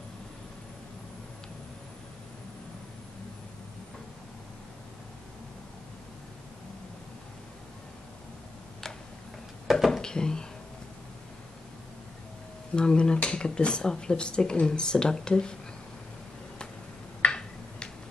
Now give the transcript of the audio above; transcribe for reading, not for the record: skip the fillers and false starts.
Okay. Now I'm gonna pick up this e.l.f. lipstick in Seductive.